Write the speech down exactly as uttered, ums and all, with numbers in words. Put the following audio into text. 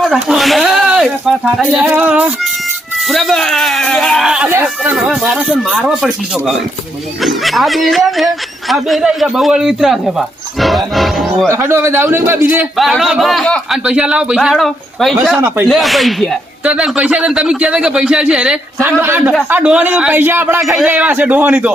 એય! અલ્યા. બરાબર. હવે મારે છે ને મારવા પડશે તો હવે. આ બે રહ્યા ને, આ બે રહ્યા, ઈરા બહુ અળવિતરા છે બા. હડો હવે દાવ નહીં બા બીજે. બા, હડો, બા. અને પૈસા લાવો, પૈસા. પૈસા લે પૈસા. તો તને પૈસા તને તમે કહેતા કે પૈસા છે અરે. આ ડોહાની તો પૈસા આપણા ખાઈ જાય એવા છે ડોહાની તો.